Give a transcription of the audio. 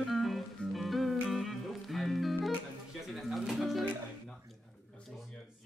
Nope, I'm guessing that's out of the country and I've not been out of the country. Estonia.